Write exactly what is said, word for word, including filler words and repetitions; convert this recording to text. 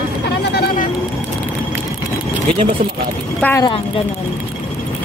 Tara na, tara na. Ganyan ba sa Makati? Parang ganun.